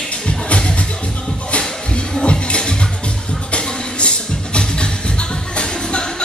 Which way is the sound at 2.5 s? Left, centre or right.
Left.